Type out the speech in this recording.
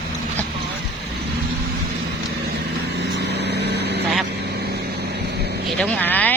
ไปครับ เอตรงไหน